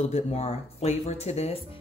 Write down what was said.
Little bit more flavor to this.